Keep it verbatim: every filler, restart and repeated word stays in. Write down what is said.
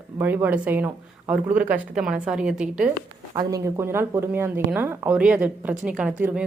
வழிபாடு செய்யணும். அவர் கொடுக்குற கஷ்டத்தை மனசார ஏற்றிக்கிட்டு அது நீங்கள் கொஞ்ச நாள் பொறுமையாக இருந்தீங்கன்னா அவரே அது பிரச்சனைக்கான தீர்வையும்.